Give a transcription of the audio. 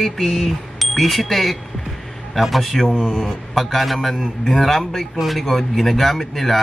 PCTech. Tapos yung pagka naman dinrum brake ng likod, ginagamit nila.